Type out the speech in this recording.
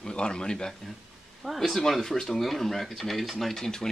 A lot of money back then. Wow. This is one of the first aluminum rackets made. It's 1920.